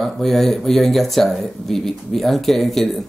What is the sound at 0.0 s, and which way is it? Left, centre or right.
Speech, centre.